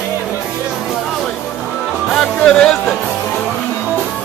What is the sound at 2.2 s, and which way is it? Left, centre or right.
Music, centre.